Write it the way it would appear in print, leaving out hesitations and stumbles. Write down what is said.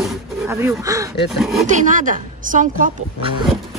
Abriu. Eita. Não tem nada, só um copo.